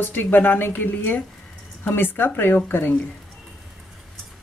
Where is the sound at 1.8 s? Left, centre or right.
Left.